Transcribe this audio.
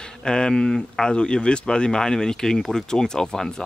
Also ihr wisst, was ich meine, wenn ich geringen Produktionsaufwand sage.